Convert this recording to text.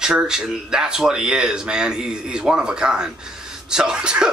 Church, and that's what he is, man. He's one of a kind. So.